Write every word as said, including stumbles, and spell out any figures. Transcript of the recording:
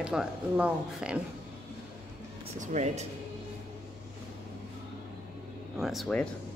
Like laughing. This is red. Oh, that's weird.